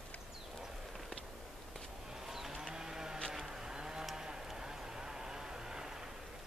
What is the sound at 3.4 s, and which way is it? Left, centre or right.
Vehicle, centre.